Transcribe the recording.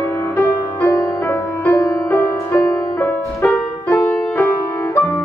(no speech)